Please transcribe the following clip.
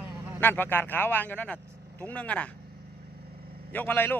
นั่นผักกาดขาววางอยู่นั่นน่ะ ถุงนึงอะนะ ยกมาเลยลูก